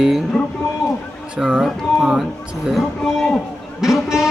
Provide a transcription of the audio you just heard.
3, 4, 5, 6।